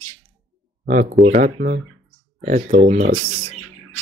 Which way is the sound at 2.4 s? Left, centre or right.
Right.